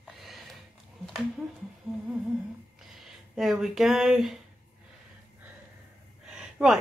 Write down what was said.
There we go. Right,